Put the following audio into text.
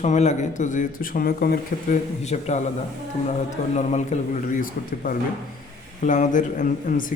সময় লাগে, তো যেহেতু সময় কমের ক্ষেত্রে হিসাবটা আলাদা, তোমরা হয়তো normal calculator use করতে পারবে। তাহলে আমাদের এমসি।